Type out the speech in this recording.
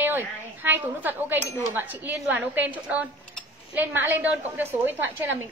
Ơi, hai túi nước giặt ok chị Đường ạ, chị Liên Đoàn ok em chốt đơn. Lên mã lên đơn cộng cho số điện thoại cho là mình.